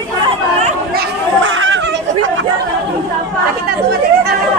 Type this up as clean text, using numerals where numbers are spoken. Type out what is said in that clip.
Kita.